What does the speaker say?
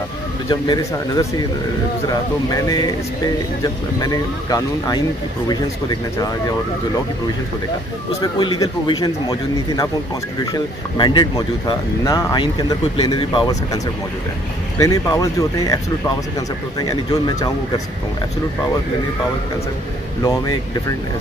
तो जब मेरे साथ नज़र से गुजरा तो मैंने इस पर जब मैंने कानून आइन की प्रोविजंस को देखना चाहा और जो लॉ की प्रोविजंस को देखा, उसमें कोई लीगल प्रोविजंस मौजूद नहीं थी, ना कोई कॉन्स्टिट्यूशनल मैंडेट मौजूद था, ना आइन के अंदर कोई प्लेनरी पावर्स का कंसेप्ट मौजूद है। प्लेनरी पावर्स जो होते हैं एब्सोल्यूट पावर्स का कंसेप्ट होता है, यानी जो मैं चाहूँ वो कर सकता हूँ। Absolute power, plenary power का कंसेप्ट लॉ में एक डिफरेंट।